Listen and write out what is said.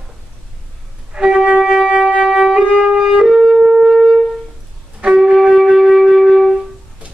(no speech)